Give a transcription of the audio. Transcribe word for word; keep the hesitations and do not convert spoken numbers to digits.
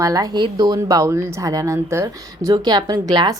मला हे दोन बाउल झाल्यानंतर जो की आपण ग्लास.